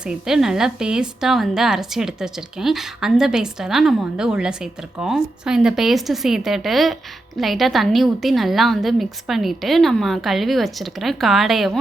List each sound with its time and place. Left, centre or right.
0.0 s a woman's voice: centre